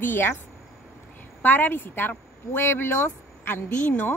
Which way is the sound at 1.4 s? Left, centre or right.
Left.